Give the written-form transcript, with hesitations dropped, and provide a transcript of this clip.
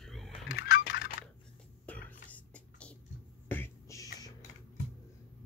Dirty, sticky bitch.